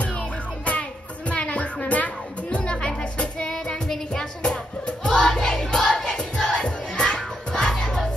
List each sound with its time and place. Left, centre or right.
0.0 s music: left
7.8 s crowd: centre